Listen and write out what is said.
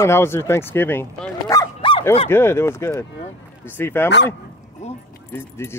How was your Thanksgiving? It was good. It was good. Yeah. You see family? Did you